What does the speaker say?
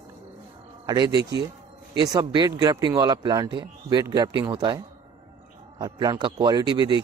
अरे देखिए ये सब बेड ग्राफ्टिंग वाला प्लांट है, बेड ग्राफ्टिंग होता है। और प्लांट का क्वालिटी भी देखिए।